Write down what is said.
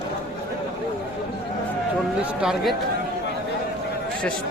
40 target শেষ।